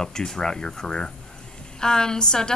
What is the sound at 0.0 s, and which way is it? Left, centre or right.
A woman's voice, centre.